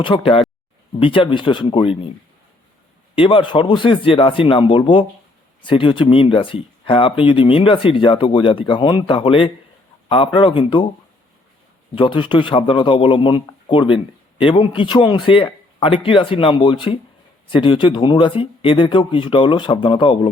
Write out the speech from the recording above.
ছকটা বিচার বিশ্লেষণ করে নিন। এবার সর্বশেষ যে রাশির নাম বলবো সেটি হচ্ছে মীন রাশি। হ্যাঁ, আপনি যদি মীন রাশির জাতক ও জাতিকা হন তাহলে আপনারাও কিন্তু যথেষ্টই সাবধানতা অবলম্বন করবেন। এবং কিছু অংশে আরেকটি রাশির নাম বলছি, সেটি হচ্ছে ধনু রাশি, এদেরকেও কিছুটা হলেও সাবধানতা অবলম্বন।